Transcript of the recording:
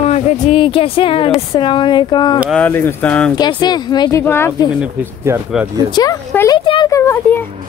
जी कैसे हैं? अस्सलाम वालेकुम। वालेकुम अस्सलाम। कैसे हैं? मैं ठीक हूँ, आप? मैंने फिश तैयार करा दिया। अच्छा, पहले ही तैयार करवा दिया।